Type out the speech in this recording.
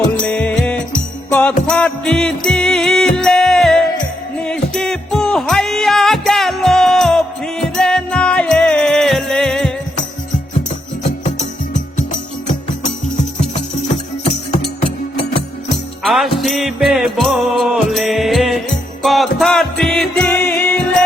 বলে কথাটি দিলে, নিশি পুহাইয়া গেল ফিরে না এলে। আসিবে বলে কথাটি দিলে।